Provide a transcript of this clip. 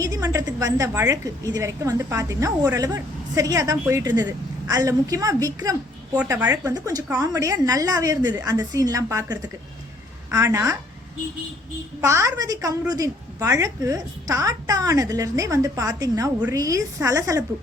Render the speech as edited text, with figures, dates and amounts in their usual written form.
நீதிமன்றத்துக்கு வந்த வழக்கு இது வரைக்கும் வந்து பார்த்தீங்கன்னா ஓரளவு சரியாக தான் போயிட்டு இருந்தது. அதில் முக்கியமாக விக்ரம் போட்ட வழக்கு வந்து கொஞ்சம் காமெடியாக நல்லாவே இருந்தது அந்த சீன்லாம் பார்க்கறதுக்கு. ஆனால் பார்வதி கம்ருதீன் வழக்கு ஸ்டார்ட் ஆனதுலேருந்தே வந்து பார்த்தீங்கன்னா ஒரே சலசலப்பு.